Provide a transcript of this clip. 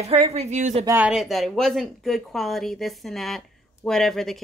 I've heard reviews about it, that it wasn't good quality, this and that, whatever the case.